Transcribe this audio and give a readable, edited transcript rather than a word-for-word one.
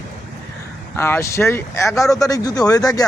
আর সেই 11 তারিখ যদি হয়ে থাকে।